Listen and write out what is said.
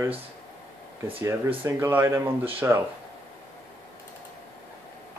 You can see every single item on the shelf.